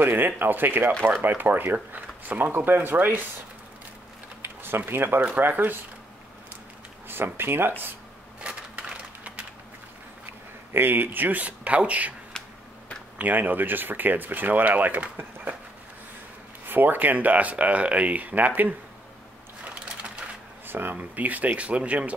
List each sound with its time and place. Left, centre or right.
0.0 s speech: right
4.4 s a sound: right
5.4 s speech: right
7.3 s speech: right
8.4 s a sound: right
10.7 s speech: right
13.2 s speech: right
16.6 s speech: right
19.6 s sewing machine: right
20.6 s a sound: right
20.9 s speech: right